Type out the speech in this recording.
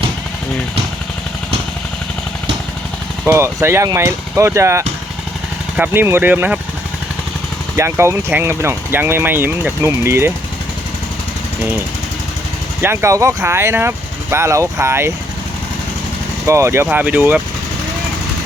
ก็ใส่ยางใหม่ก็จะ ขับนิ่มกว่าเดิมนะครับ ยางเก่ามันแข็งครับพี่น้องยางใหม่ๆนี่มันอยากนุ่มดีเด้ นี่ ยางเก่าก็ขายนะครับปลาเหลาขาย ก็เดี๋ยวพาไปดูครับ